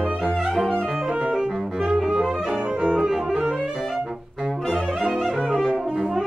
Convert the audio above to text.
(no speech)